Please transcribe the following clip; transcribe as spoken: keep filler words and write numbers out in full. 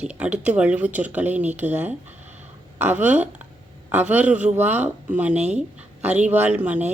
அடுத்து வழுவுச் சொற்களை நீக்குக. அவ அவருருவா மனை, அரிவாள் மனை.